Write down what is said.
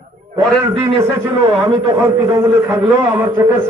পরের দিন এসেছিল, আমি তখন তৃণমূলে থাকলেও আমার চোখের।